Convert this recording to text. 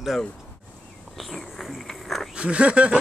No.